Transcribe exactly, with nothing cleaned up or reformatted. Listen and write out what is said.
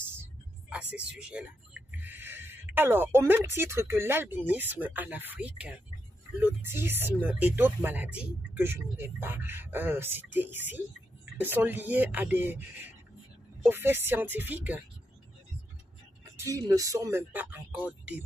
À ces sujets-là. Alors, au même titre que l'albinisme en Afrique, l'autisme et d'autres maladies que je ne vais pas euh, citer ici sont liées à des aux faits scientifiques qui ne sont même pas encore démontrés.